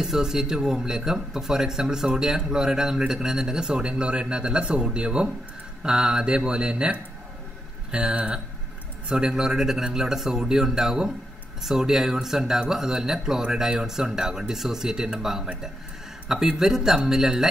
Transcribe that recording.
Dissociate പോകുമ്പോഴേക്കും ഇപ്പോൾ for example sodium chloride നമ്മൾ എടുക്കണമെന്നുണ്ടെങ്കിൽ സോഡിയം ക്ലോറൈഡിനകത്തുള്ള സോഡിയവും അതേപോലെ തന്നെ സോഡിയം ക്ലോറൈഡ് എടുക്കണമെങ്കിൽ അവിടെ സോഡിയം ഉണ്ടാകും, സോഡിയം അയോൺസ് ഉണ്ടാകും, അതുപോലെ തന്നെ ക്ലോറൈഡ് അയോൺസും ഉണ്ടാകും ഡിസോസിയേറ്റ് ചെയ്യുന്ന ഭാഗമായിട്ട്. അപ്പോൾ ഇവർ തമ്മിലുള്ള